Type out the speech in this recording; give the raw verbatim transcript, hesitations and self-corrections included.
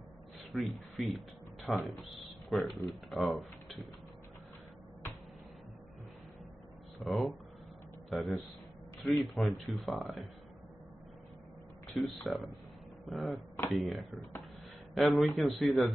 three feet times square root of two. So that is three point two five two seven, uh, being accurate. And we can see that